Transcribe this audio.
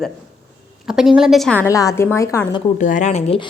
അപ്പോൾ നിങ്ങൾ എന്റെ ചാനൽ ആദ്യമായി കാണുന്ന കൂട്ടുകാരാണെങ്കിൽ